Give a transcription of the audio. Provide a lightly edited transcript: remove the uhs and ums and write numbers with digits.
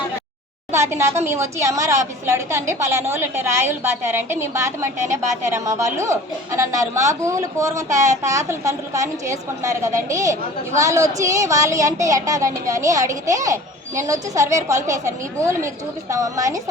బాతినాక మేము వచ్చి ఎంఆర్ ఆఫీసులో అడిగితే అంటే పలానా వాళ్ళు అంటే రాయులు బాతారంటే మేము బాతమంటేనే బాతారమ్మా వాళ్ళు అని అన్నారు. మా భూములు పూర్వం తాతలు తండ్రులు కానీ చేసుకుంటున్నారు కదండి, ఇవాళ వచ్చి వాళ్ళు అంటే ఎట్టాగండి అని అడిగితే నిన్న వచ్చి సర్వేర్ కొలతేశారు, మీ భూములు మీకు చూపిస్తామమ్మా అని.